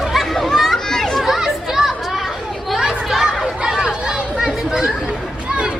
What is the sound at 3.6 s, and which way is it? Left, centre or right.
Chatter, centre.